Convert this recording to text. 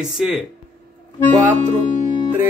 C, 4,